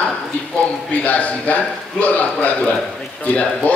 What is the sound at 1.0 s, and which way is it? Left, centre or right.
A man's voice, left.